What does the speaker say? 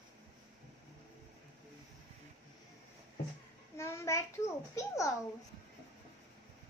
Number 2, pillows.